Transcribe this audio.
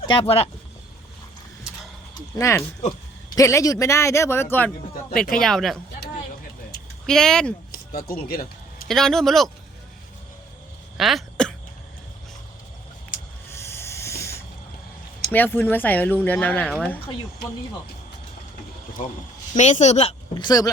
จับกันละ นั่น เผ็ดแล้วหยุดไม่ได้เด้อ บอกไว้ก่อน เผ็ดเขย่าน่ะ พี่เดน ปลากุ้งกินอ่ะ จะนอนนู่นมาลูก ฮะ แม่เอาฟืนมาใส่ไว้ลุง เดี๋ยวหนาวๆ อะ เขาอยู่บนนี่บอก เมย์เสิร์ฟละ เสิร์ฟละ